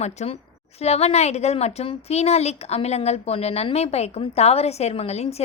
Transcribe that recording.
மற்றும் ஃப்ளவனாய்டுகள் மற்றும் ஃபீனாலிக் அமிலங்கள் போன்ற நன்மை பயக்கும் தாவர சேர்மங்களின்.